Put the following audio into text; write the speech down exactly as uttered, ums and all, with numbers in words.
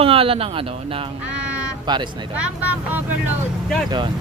Pangalan ng ano ng Ah, pares na ito? Bam Bam Overload. Yun.